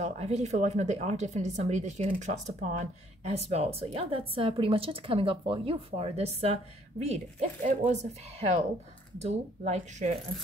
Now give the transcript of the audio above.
I really feel like, you know, they are definitely somebody that you can trust upon as well. So yeah, that's pretty much it coming up for you for this read. If it was of help, do like, share, and